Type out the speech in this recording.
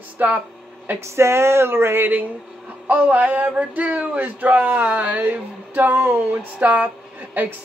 Stop accelerating. All I ever do is drive. Don't stop.